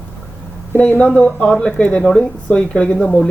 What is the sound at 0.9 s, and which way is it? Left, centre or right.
Speech, left.